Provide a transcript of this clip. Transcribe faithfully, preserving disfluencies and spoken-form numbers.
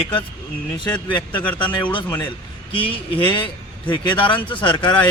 एकच निषेध व्यक्त करताना एवढंच म्हणेल की हे ठेकेदारांचं सरकार आहे.